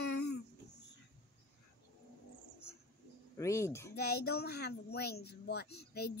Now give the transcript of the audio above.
Read. They don't have wings, but they